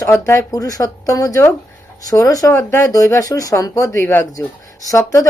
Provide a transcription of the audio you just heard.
অধ্যায় পুরুষোত্তম যোগ, ষোড়শ অধ্যায় দৈবাসুর সম্পদ বিভাগ যোগ, সপ্তদশ।